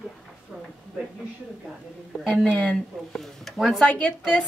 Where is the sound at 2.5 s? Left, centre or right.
Left.